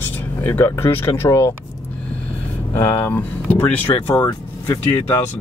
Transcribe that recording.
You've got cruise control. Pretty straightforward. 58,000.